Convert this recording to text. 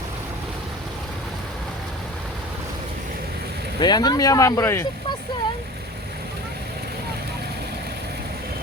Beğendin mi Yaman burayı? Çıkmasın.